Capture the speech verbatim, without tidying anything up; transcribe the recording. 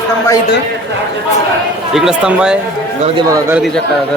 स्तंभ आहे इथं, इकडं स्तंभ आहे. गर्दी बघा, गर्दी चेक करा.